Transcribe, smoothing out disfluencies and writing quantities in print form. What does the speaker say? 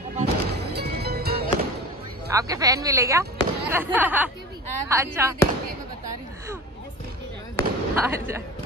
आपके फैन मिले क्या? अच्छा। मैं बता रही हूँ। अच्छा।